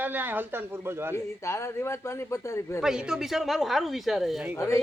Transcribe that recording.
હાલે અહીં હલતાનપુર બાજુ હાલે. ઈ તારા રિવાજ પાની પથારી ફેરવે. પણ ઈ તો બિચારો મારું સારું વિચારે યાર. અરે.